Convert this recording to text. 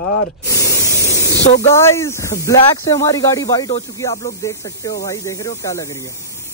यार। So guys black से हमारी गाड़ी वाइट हो चुकी है, आप लोग देख सकते हो भाई, देख रहे हो क्या लग रही है।